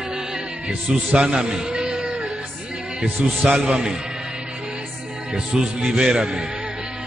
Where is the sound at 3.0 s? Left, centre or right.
Right.